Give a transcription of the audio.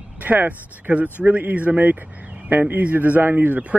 test because it's really easy to make and easy to design, easy to print.